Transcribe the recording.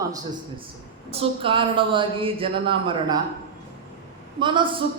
Consciousness. ಮನಸ್ಸು ಕಾರಣವಾಗಿ ಜನನ ಮರಣ, ಮನಸ್ಸು.